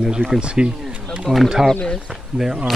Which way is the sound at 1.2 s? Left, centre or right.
Centre.